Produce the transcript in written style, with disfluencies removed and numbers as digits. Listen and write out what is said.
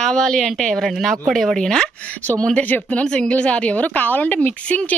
కావాలి అంటే ఎవరండి, నాకు కూడా ఎవడైనా. సో ముందే చెప్తున్నాను, సింగిల్ సారీ ఎవరు కావాలంటే మిక్సింగ్.